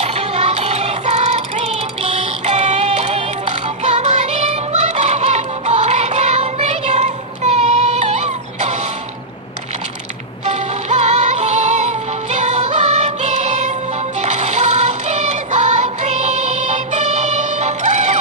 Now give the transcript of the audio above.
Duloc is a creepy place. Come on in, what the heck? Pour it down, bring your face. Duloc is, Duloc is, Duloc is a creepy place.